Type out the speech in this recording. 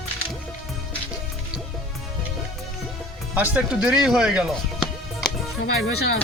আসতে একটু দেরি হয়ে গেল। সবাই বসে।